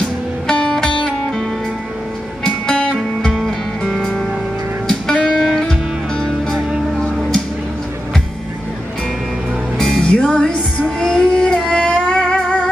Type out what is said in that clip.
You're as sweet as